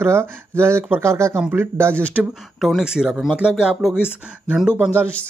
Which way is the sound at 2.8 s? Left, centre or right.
Centre.